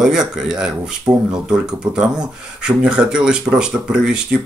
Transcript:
Человека. Я его вспомнил только потому, что мне хотелось просто провести.